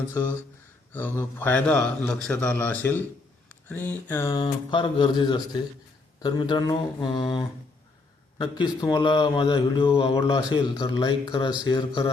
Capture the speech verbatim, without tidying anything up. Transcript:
फायदा लक्षात आला असेल आणि फार गरजेचं असते. तर मित्रांनो, नक्कीच तुम्हाला माझा व्हिडिओ आवडला असेल तर लाईक करा, शेअर करा.